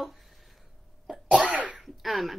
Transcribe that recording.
I'm